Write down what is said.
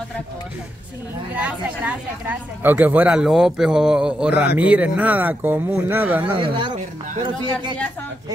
Otra cosa. Sí, gracias, gracias, gracias. O que fuera López o Ramírez, nada común, nada, nada. Pero sí es que.